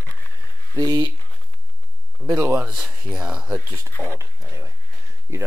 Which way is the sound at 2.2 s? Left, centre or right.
Right.